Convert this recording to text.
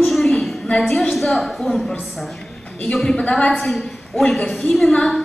Жюри «Надежда конкурса». Ее преподаватель Ольга Фимина.